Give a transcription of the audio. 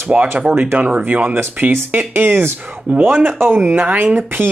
Watch. I've already done a review on this piece. It is 1:09 p.m.